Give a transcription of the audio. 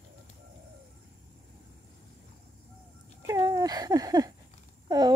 Oh.